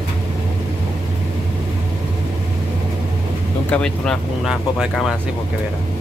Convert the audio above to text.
Nunca he visto una ropa de cama así porque verá.